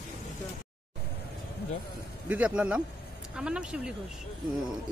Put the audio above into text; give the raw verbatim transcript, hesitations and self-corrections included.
দিদি, আপনার নাম? আমার নাম শিউলি ঘোষ। উম,